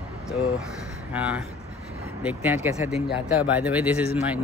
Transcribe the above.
तो हाँ, देखते हैं आज कैसा दिन जाता है। By the way, this is my